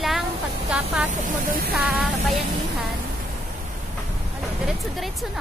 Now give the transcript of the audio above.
Lang, pagkapasok mo dun sa Bayanihan, ano, diretso-diretso na.